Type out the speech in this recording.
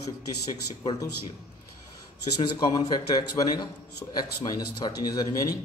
56 equal to 0. So इसमें से common factor x बनेगा, so x minus 13 is the remaining.